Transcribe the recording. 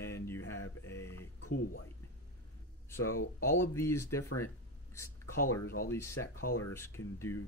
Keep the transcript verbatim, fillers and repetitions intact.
And you have a cool white. So all of these different colors, all these set colors can do